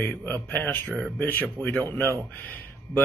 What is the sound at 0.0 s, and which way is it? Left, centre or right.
Speech, left.